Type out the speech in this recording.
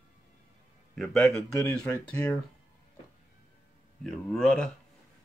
Your bag of goodies right here. Your rudder.